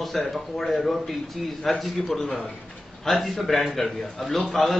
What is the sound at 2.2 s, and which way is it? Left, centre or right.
Speech, left.